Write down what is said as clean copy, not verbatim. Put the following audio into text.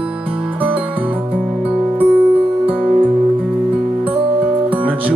Med.